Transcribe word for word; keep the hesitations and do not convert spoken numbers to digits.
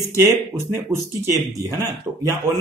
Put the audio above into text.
Cap, उसने उसकी cap दी है ना, तो यहाँ ओनर।